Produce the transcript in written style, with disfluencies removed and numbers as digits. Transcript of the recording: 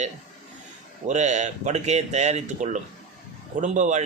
ஒரு படுக்கையை தயாரித்து கொள்ளும். குடும்ப வாழ்க்கை.